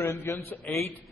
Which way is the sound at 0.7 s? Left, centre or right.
Centre.